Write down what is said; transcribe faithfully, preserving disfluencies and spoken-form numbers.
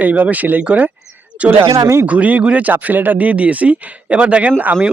এইভাবে সেলাই করে চলে দেখেন আমি ঘুরিয়ে ঘুরিয়ে চাপ সেলাইটা দিয়ে দিয়েছি। এবার দেখেন আমি।